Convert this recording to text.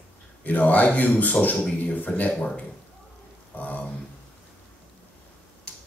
You know, I use social media for networking.